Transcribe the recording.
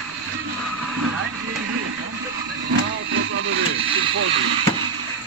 Nein, gehen nicht, ne? Ja, trotz alledem, ich bin vorsichtig.